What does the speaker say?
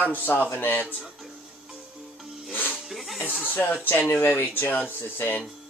I'm solving it. This is so January Jones is in.